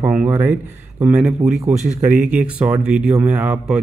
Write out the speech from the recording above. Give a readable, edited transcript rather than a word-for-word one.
पाऊँगा, राइट। तो मैंने पूरी कोशिश करी है कि एक शॉर्ट वीडियो में आप।